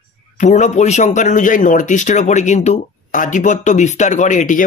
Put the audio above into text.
পূর্ণ পরিসংখ্যান অনুযায়ী নর্থ ইস্টের ওপরে কিন্তু আধিপত্য বিস্তার করে এটিকে।